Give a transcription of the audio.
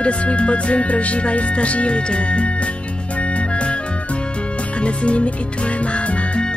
Kde svůj podzim prožívají staří lidé. A mezi nimi i tvoje máma.